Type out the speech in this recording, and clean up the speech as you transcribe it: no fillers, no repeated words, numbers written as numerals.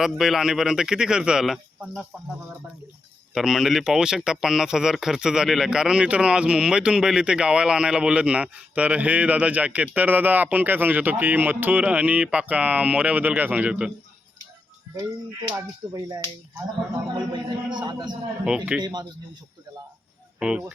बैल आणेपर्यंत किती खर्च आला? 50-50 हजारपर्यंत गेला. तर मंडळी पाहू शकता, 50,000 खर्च झालेला आहे. कारण मित्रांनो, आज मुंबईतून बैल इथे गावाला आणायला बोलत ना, तर हे दादा जॅकेट. तर दादा, आपण काय सांगू शकतो की मथुर आणि पाका मोऱ्याबद्दल काय सांगू शकतो? बैल तो रागिष्ट बैल आहे, हा नॉर्मल बैल आहे, साधा. एकटाही माणूस नेऊ शकतो त्याला.